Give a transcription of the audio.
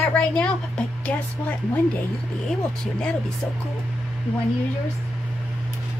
Right now, but guess what? One day you'll be able to, and that'll be so cool. You want to use yours?